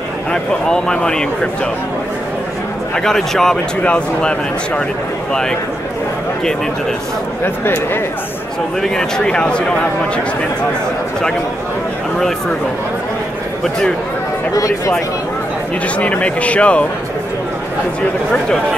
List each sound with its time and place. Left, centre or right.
0.3 s speech: centre
3.0 s speech: centre
7.4 s speech: left
8.8 s speech: centre
14.5 s speech: left
16.0 s speech: centre